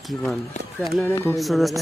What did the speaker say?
की बंद। खूबसूरत।